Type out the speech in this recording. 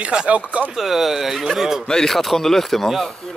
Die gaat elke kant heen, of niet? Nee, die gaat gewoon de lucht in, man. Ja, tuurlijk.